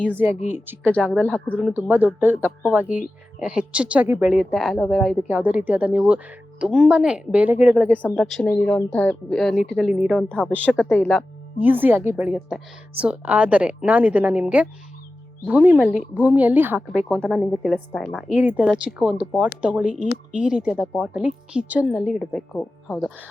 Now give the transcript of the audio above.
ಈಸಿಯಾಗಿ ಚಿಕ್ಕ ಜಾಗದಲ್ಲಿ ಹಾಕಿದ್ರೂ ತುಂಬ ದೊಡ್ಡ ದಪ್ಪವಾಗಿ ಹೆಚ್ಚೆಚ್ಚಾಗಿ ಬೆಳೆಯುತ್ತೆ ಆಲೋವೆರಾ. ಇದಕ್ಕೆ ಯಾವುದೇ ರೀತಿಯಾದ ನೀವು ತುಂಬಾ ಬೇರೆ ಗಿಡಗಳಿಗೆ ಸಂರಕ್ಷಣೆ ನೀಡುವಂಥ ನಿಟ್ಟಿನಲ್ಲಿ ನೀಡುವಂಥ ಅವಶ್ಯಕತೆ ಇಲ್ಲ, ಈಸಿಯಾಗಿ ಬೆಳೆಯುತ್ತೆ. ಸೊ ಆದರೆ ನಾನು ಇದನ್ನು ನಿಮಗೆ ಭೂಮಿಯಲ್ಲಿ ಹಾಕಬೇಕು ಅಂತ ನಾನು ನಿಮಗೆ ತಿಳಿಸ್ತಾ ಇಲ್ಲ. ಈ ರೀತಿಯಾದ ಚಿಕ್ಕ ಒಂದು ಪಾಟ್ ತಗೊಳ್ಳಿ. ಈ ರೀತಿಯಾದ ಪಾಟಲ್ಲಿ ಕಿಚನ್ನಲ್ಲಿ ಇಡಬೇಕು. ಹೌದು.